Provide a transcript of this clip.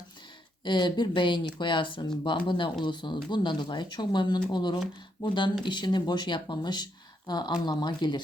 Bir beğeni koyarsın, abone olursunuz. Bundan dolayı çok memnun olurum. Buradan işini boş yapmamış anlama gelir.